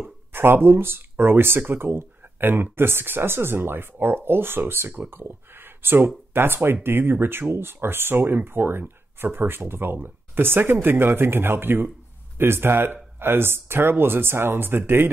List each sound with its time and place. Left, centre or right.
0.3 s speech: right